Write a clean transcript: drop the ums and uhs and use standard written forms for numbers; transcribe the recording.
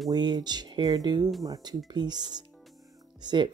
Wedge hairdo, my two-piece set.